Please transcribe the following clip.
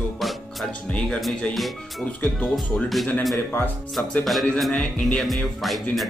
ऊपर खर्च नहीं करनी चाहिए और उसके दो सॉलिड रीजन है मेरे पास। सबसे पहला रीजन है इंडिया में 5G।